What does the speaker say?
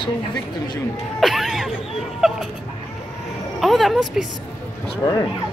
Victims unit. Oh, that must be sperm.